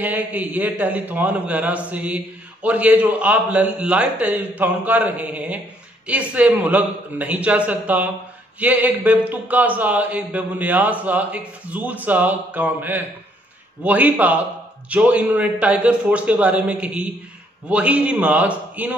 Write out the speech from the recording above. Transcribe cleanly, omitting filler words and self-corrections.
हैं कि ये टेलीथॉन वगैरह से और ये जो आप लाइव टेलीथॉन कर रहे हैं इससे मुल्क नहीं चल सकता। ये एक बेतुका सा, एक बेबुनियाद सा, एक फजूल सा काम है। वही बात जो इन्होंने टाइगर फोर्स के बारे में कही, वही रिमार्क्स।